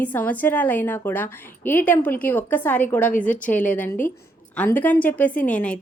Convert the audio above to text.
సంవత్సరాలైనా కూడా ఈ టెంపుల్కి ఒక్కసారి కూడా విజిట్ చేయలేదండి. అందుకని చెప్పేసి నేనైతే.